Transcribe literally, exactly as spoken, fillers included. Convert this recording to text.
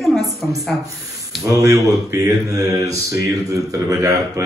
Nosso, como sabe. Valeu a pena sair de trabalhar para